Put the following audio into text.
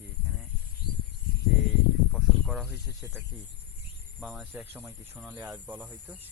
এখানে যে ফসল করা হয়েছে সেটা কি বাংলাদেশে এক সময় কি সোনালী আঁশ বলা হইতো?